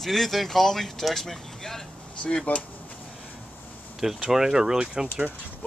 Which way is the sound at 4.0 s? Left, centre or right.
Centre.